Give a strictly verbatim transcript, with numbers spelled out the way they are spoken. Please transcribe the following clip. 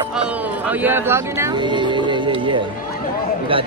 Oh, oh, you're a vlogger now? Yeah, yeah, yeah, yeah, yeah, yeah. We got.